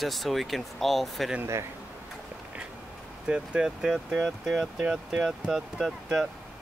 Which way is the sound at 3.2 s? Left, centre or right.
Centre.